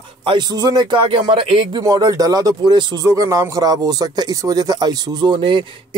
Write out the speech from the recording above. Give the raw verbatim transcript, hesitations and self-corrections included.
आईसूजो ने कहा कि हमारा एक भी मॉडल डला तो पूरे सुजो का नाम खराब हो सकता है। इस वजह से आईसूजो ने।